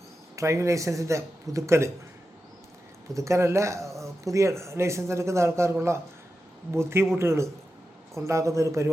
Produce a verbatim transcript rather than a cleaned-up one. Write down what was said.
Driving ലൈസൻസിന്റെ പുതുക്കൽ, പുതുക്കലല്ല, പുതിയ licence എടുക്കുന്ന ആൾക്കാർക്കുള്ള ബുദ്ധിമുട്ടുകൾ ഉണ്ടാക്കുന്നൊരു പരിപാടി.